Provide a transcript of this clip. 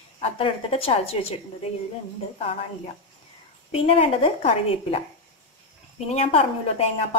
അത്ര എടുത്തിട്ട് ചതച്ച് വെച്ചിട്ടുണ്ട്. ഇതിലുണ്ട്, കാണാനില്ല. പിന്നെ വേണ്ടത് കറിവേപ്പില. പിന്നെ ഞാൻ പറഞ്ഞല്ലോ തേങ്ങാപ്പാൽ.